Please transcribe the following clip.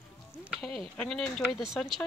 Okay, I'm going to enjoy the sunshine.